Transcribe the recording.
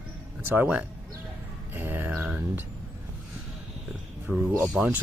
And so I went. And through a bunch